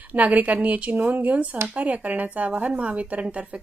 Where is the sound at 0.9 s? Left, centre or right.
Right.